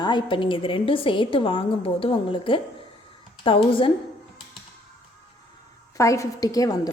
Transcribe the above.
இப்போ நீங்கள் இது ரெண்டும் சேர்த்து வாங்கும்போது உங்களுக்கு 1550க்கே வந்துடும்.